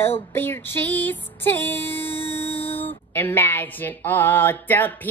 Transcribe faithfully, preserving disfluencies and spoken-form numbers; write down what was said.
Beer cheese too. Imagine all the